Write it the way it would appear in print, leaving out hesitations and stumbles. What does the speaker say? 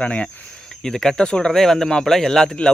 இது கட்ட சொல்கிறதே வந்து மாப்பிள்ளை எல்லாத்துட்டையும்.